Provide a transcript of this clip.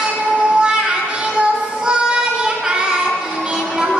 وعملوا الصالحات منهم.